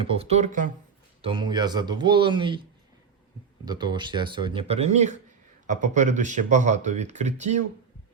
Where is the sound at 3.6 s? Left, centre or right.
Centre.